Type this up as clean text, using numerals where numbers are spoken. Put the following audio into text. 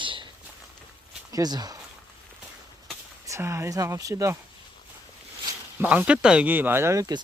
그래서 자, 이상 합시다. 많겠다, 여기. 많이 달렸겠어.